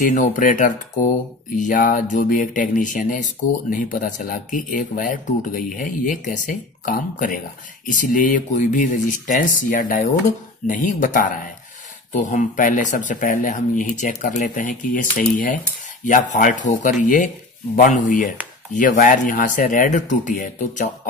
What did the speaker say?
Machine operator को या जो भी एक टेक्नीशियन है इसको नहीं पता चला कि एक वायर टूट गई है, ये कैसे काम करेगा, इसलिए ये कोई भी रेजिस्टेंस या डायोड नहीं बता रहा है। तो हम सबसे पहले हम यही चेक कर लेते हैं कि ये सही है या फॉल्ट होकर ये बर्न हुई है, ये वायर यहाँ से रेड टूटी है। तो।